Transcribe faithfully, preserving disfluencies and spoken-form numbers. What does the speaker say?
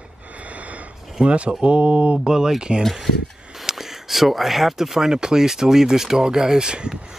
Well, that's an old Bud Light can. So I have to find a place to leave this dog, guys.